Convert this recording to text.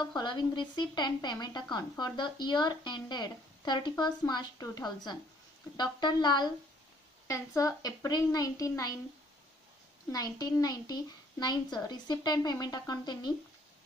Following receipt and payment account for the year ended 31st March 2000. Doctor Lal यांचं April 1999चं receipt and payment account त्यांनी.